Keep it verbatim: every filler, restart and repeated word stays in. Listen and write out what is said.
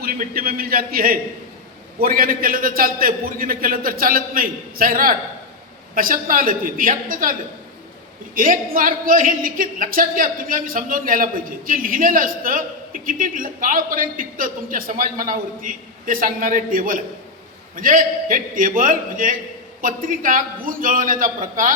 पूरी मिट्टी में मिल जाती है. पोरग्याने केलं तर चालतंय, पोरगीनं केलं तर चालत नाही. सैराट कशातनं आलं ते? ते ह्यातनंच आलं. एक मार्क हे लिखित, लक्षात घ्या तुम्ही, आम्ही समजावून घ्यायला पाहिजे. जे लिहिलेलं असतं ते किती ल- काळपर्यंत टिकतं तुमच्या समाज मनावरती, ते सांगणारे टेबल आहे. म्हणजे हे टेबल म्हणजे पत्रिका गुण जुळवण्याचा प्रकार.